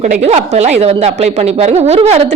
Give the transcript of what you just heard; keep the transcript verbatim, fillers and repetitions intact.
கிடைக்குதோ அப்போல்லாம் இதை வந்து அப்ளை பண்ணி பாருங்கள். ஒரு வாரத்தில்.